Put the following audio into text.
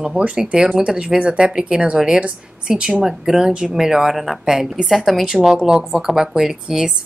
No rosto inteiro, muitas das vezes até apliquei nas olheiras, senti uma grande melhora na pele. E certamente logo logo vou acabar com ele, que esse